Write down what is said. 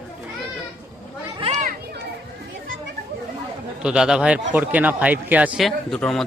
তো দাদা ভাইয়ের 4K না 5K আছে, দুটোর মধ্যে।